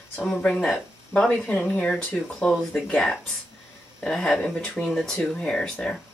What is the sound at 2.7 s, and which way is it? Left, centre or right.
Speech, centre.